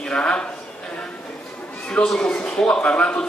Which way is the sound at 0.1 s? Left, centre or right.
Left.